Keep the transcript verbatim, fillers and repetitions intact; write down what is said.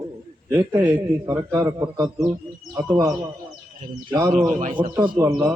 ಏಕಾಏಕಿ ಸರ್ಕಾರ ಕೊಟ್ಟದ್ದು ಅಥವಾ ಯಾರೋ ಕೊಟ್ಟದ್ದು ಅಲ್ಲ.